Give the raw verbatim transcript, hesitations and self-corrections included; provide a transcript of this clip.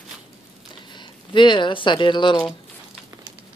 This, I did a little